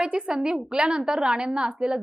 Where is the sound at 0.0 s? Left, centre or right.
Centre.